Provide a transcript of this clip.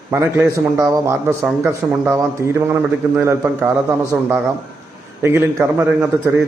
മനക്ലേശമുണ്ടാവാം, ആത്മസംഘർഷമുണ്ടാവാം, തീരുമാനമെടുക്കുന്നതിൽ അല്പം കാലതാമസം ഉണ്ടാകാം. എങ്കിലും കർമ്മരംഗത്ത് ചെറിയ